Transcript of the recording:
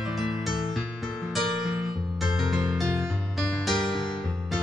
(no speech)